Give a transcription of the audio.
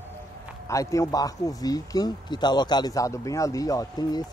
Aí tem o barco Viking, que está localizado bem ali, ó. Tem esse